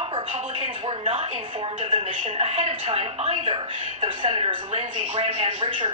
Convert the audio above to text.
Republicans were not informed of the mission ahead of time either, though Senators Lindsey Graham and Richard